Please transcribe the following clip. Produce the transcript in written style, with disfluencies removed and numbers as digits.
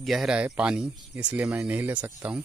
गहरा है पानी, इसलिए मैं नहीं ले सकता हूँ।